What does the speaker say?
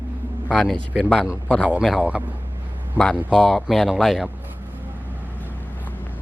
บ้านนี่สิเป็นบ้านพ่อเฒ่าแม่เฒ่าครับ บ้านพ่อแม่น้องไร่ครับ